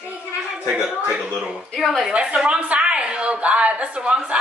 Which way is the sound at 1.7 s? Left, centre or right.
Centre.